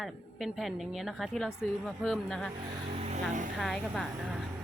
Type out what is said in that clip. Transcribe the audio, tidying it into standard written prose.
เป็นแผ่นอย่างเงี้ยนะคะ ที่เราซื้อมาเพิ่มนะคะ หลังท้ายกระบะนะคะ